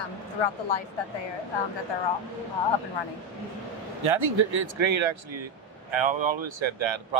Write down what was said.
Throughout the life that they're up and running. Yeah, I think it's great actually. I always said that.